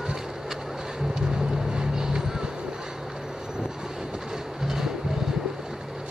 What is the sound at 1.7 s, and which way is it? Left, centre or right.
Boat, centre.